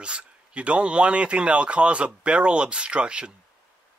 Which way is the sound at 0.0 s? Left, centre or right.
Right.